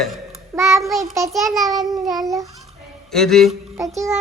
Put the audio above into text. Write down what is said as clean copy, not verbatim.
ബാബ ഇപ്പച്ചി. ഏത്? ഇപ്പച്ചി.